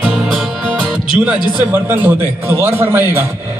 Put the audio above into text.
जूना जिससे बर्तन धोते हैं, तो गौर फरमाइएगा।